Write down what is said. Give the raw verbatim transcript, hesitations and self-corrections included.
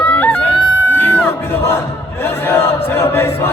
둘, 셋. We want be the one. 안녕하세요, 제로베이스원.